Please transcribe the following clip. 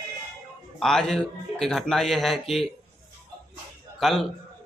आज की घटना ये है कि कल।